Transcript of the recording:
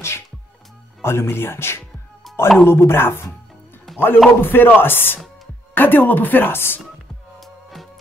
Olha o humilhante. Olha o lobo bravo. Olha o lobo feroz. Cadê o lobo feroz?